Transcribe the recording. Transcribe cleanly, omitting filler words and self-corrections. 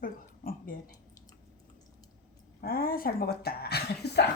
아이고, 미안해. 아, 잘 먹었다.